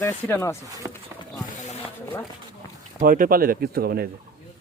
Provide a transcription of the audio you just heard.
ছিটানো আছে। মাশাআল্লাহ মাশাআল্লাহ। ভয়টা পালে দেখ, কিচ্ছু খাবে না এই যে।